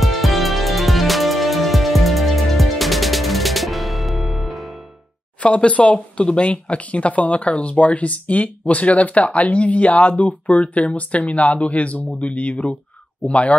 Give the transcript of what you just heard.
Fala pessoal, tudo bem? Aqui quem tá falando é o Carlos Borges e você já deve estar aliviado por termos terminado o resumo do livro O Maior